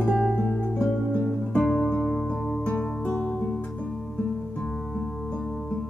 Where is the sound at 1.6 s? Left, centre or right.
Centre.